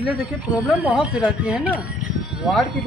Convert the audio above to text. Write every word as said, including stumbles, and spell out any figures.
इसलिए देखिए प्रॉब्लम बहुत सी रहती है ना वार्ड की।